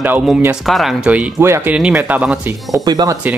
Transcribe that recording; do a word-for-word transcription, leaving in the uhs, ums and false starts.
Umumnya sekarang coy, gue yakin ini meta banget sih, O P banget sih ini.